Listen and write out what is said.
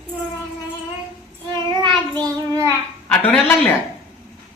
आठवण यायला लागल्या.